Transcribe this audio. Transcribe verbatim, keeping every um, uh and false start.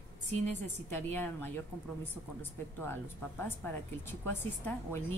Sí necesitaría mayor compromiso con respecto a los papás para que el chico asista o el niño.